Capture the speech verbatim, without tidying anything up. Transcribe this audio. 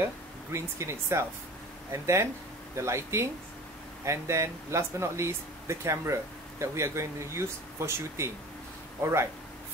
Green screen itself, and then the lighting, and then last but not least, the camera that we are going to use for shooting. Alright.